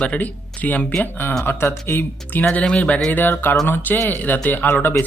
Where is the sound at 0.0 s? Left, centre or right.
Left.